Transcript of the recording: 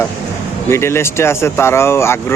Middle ইস্টে আছে তারাও আগ্রহ।